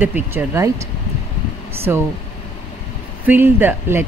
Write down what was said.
The picture, right? So fill the